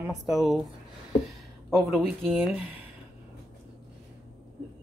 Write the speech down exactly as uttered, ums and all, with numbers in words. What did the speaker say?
My stove over the weekend.